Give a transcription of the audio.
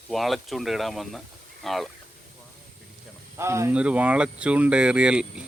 വാളച്ചൂണ്ടയിടാൻ വന്ന ആൾ. ഇന്നൊരു വാളച്ചൂണ്ടേറിയൽ.